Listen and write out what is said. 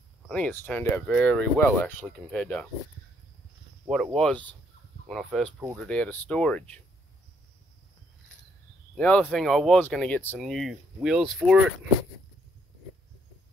I think it's turned out very well actually compared to what it was when I first pulled it out of storage. The other thing, I was going to get some new wheels for it.